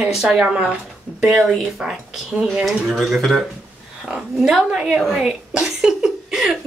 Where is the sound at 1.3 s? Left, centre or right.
Centre.